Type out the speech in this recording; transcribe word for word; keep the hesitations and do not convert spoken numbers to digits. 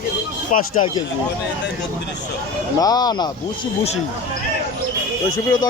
পাঁচ টাকা কেজি। না না, বুসি বুসি। তো সুপ্রিয়।